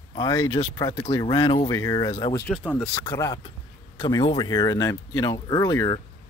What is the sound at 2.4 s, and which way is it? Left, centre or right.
Speech, centre.